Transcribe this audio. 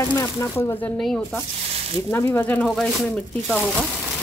में अपना कोई वज़न नहीं होता, जितना भी वज़न होगा इसमें मिट्टी का होगा।